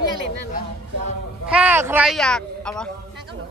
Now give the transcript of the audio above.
ถ้าใครอยากเอามา